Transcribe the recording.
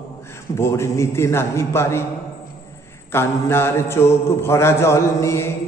বর্ণিতে নাহি পারি। কান্নার চোখ ভরা জল নিয়ে।